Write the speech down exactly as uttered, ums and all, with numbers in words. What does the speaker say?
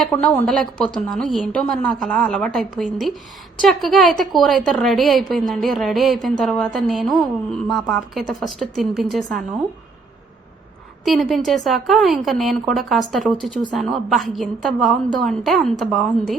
లేకుండా ఉండలేకపోతున్నాను. ఏంటో మరి నాకు అలా అలవాటు అయిపోయింది. చక్కగా అయితే కూర అయితే రెడీ అయిపోయిందండి. రెడీ అయిపోయిన తర్వాత నేను మా పాపకైతే ఫస్ట్ తినిపించేశాను. తినిపించేశాక ఇంకా నేను కూడా కాస్త రుచి చూశాను. అబ్బా, ఎంత బాగుందో అంటే అంత బాగుంది.